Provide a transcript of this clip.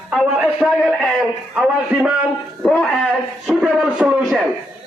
Our struggle and our demand for a suitable solution.